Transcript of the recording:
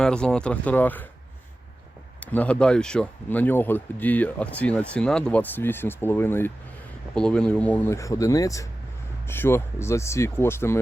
Мерзло на тракторах. Нагадаю, що на нього діє акційна ціна 28,5 умовних одиниць. Що за ці кошти ми